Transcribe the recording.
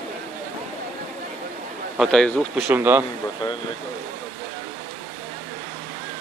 Hat er gesucht bestimmt, da? Wahrscheinlich.